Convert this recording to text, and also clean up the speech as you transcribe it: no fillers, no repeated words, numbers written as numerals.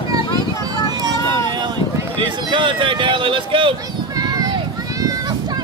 We need some contact, Allie. Let's go.